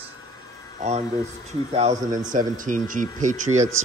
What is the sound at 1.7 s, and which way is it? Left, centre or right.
Speech, right.